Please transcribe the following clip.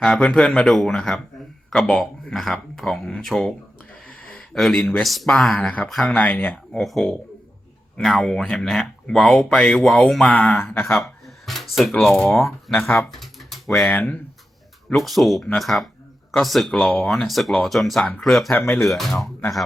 พาเพื่อนๆมาดูนะครับ กระบอกนะครับของโช้ค Öhlins Vespa นะครับ ข้างในเนี่ย โอ้โห เงาเห็นไหมฮะเว้าไปเว้ามานะครับ สึกหรอนะครับ แหวน ลูกสูบนะครับ ก็สึกหรอเนี่ยสึกหรอจนสารเคลือบแทบไม่เหลือแล้วนะครับ